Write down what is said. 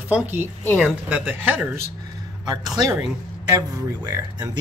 Funky and that the headers are clearing everywhere. And